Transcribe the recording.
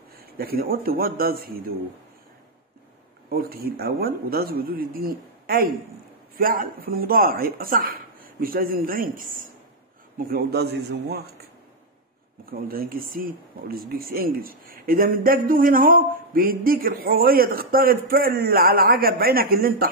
لكن لو قلت what does he do، قلت he الأول و does و do تديني اي فعل في المضارع يبقى صح، مش لازم drinks. ممكن أقول does his homework، ممكن أقول drinks tea، أقول speaks English. إذا مداك do هنا اهو بيديك الحرية تختار الفعل اللي على عجب عينك اللي انت.